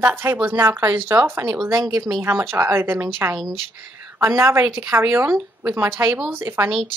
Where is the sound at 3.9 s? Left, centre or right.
Right.